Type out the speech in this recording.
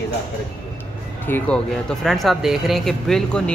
ठीक हो गया। तो फ्रेंड्स आप देख रहे हैं कि बिल्कुल।